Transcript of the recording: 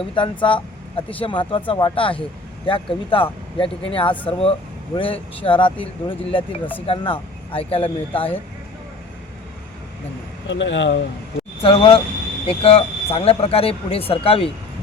कवितांचा अतिशय महत्त्वाचा वाटा आहे. त्या कविता या ठिकाणी आज सर्व धुळे शहरातील, धुळे जिल्ह्यातील रसिकांना ऐकायला मिळत आहेत. धन्यवाद. चळवळ एक चांगल्या प्रकारे पुढे सरकावी.